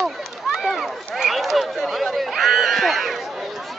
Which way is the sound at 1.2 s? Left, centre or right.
Centre.